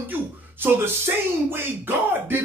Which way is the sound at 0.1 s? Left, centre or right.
Right.